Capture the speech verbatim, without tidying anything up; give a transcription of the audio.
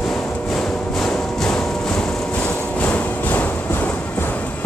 (no speech)